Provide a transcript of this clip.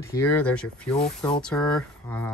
Here, there's your fuel filter.